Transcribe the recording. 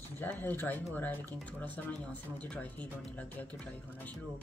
गीला है, ड्राई हो रहा है, लेकिन थोड़ा सा ना यहाँ से मुझे ड्राई फील होने लग गया कि ड्राई होना शुरू हो।